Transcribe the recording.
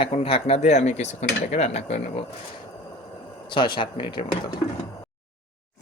এখন ঢাকনা দিয়ে আমি কিছুক্ষণ এটাকে রান্না করে নেব 6-7 মিনিটের মতো।